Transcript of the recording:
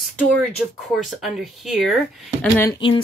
Storage, of course, under here. And then in.